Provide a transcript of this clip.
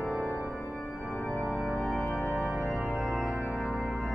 (no speech)